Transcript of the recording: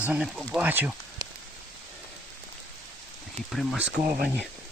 Не побачив. Такі примасковані.